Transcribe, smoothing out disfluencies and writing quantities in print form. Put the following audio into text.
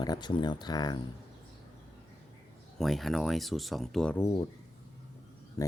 รับชมแนวทาง หวยฮานอยสูตร 2 ตัวรูด ใน